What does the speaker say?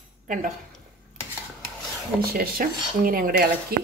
കണ്ടോ? അതിനുശേഷം ഇങ്ങനെ അങ്ങോട്ട് ഇളക്കി.